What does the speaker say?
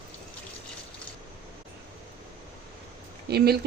ఈ మిల్క్.